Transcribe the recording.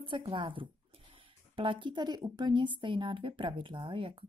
Kvádru. Platí tady úplně stejná dvě pravidla, jako